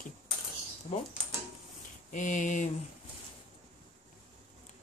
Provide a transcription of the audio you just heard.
Aqui, tá bom?